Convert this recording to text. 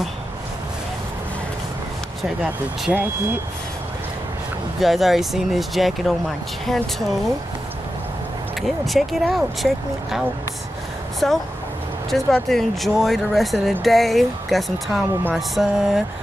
Check out the jacket. You guys already seen this jacket on my channel. Yeah, check it out. Check me out. So, just about to enjoy the rest of the day. Got some time with my son.